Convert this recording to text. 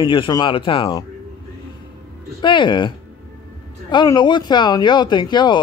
Strangers from out of town. Man, I don't know what town y'all think y'all